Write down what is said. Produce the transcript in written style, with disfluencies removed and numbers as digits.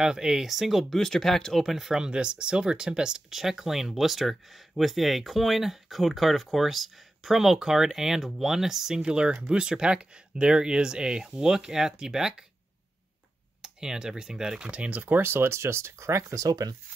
Have a single booster pack to open from this Silver Tempest Checklein blister with a coin, code card of course, promo card, and one singular booster pack. There is a look at the back and everything that it contains, of course. So let's just crack this open.